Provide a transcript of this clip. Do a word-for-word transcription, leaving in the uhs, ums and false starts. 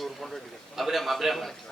Abhiram Abhiram.